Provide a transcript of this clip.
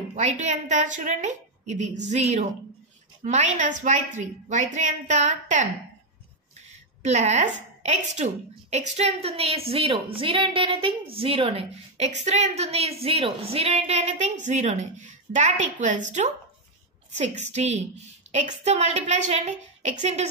Y2 ఎంత చూడండి, ఇది 0 minus y3, y3 ఎంత 10 plus x2, x2 ఎంత ఉంది 0, 0 ఇంటూ ఎనీథింగ్ 0నే. x3 ఎంత ఉంది 0, 0 into anything 0నే. That equals to 60. ఎక్స్తో multiply చేయండి, ఎక్స్ ఇంటూ